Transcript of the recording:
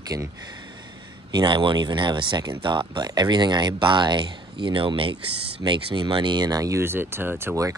And, you know, I won't even have a second thought. But everything I buy, you know, makes me money, and I use it to work.